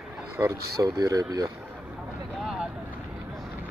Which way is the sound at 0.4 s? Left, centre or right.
Right.